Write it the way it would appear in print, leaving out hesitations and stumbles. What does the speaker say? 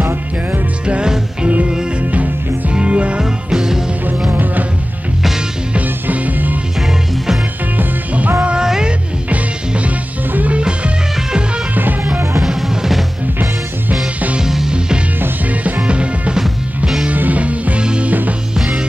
I can't stand losing. With you I'm winning. Well, alright. Alright.